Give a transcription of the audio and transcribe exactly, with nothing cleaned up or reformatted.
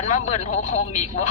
มาเบิ่นหกหกอีกบ่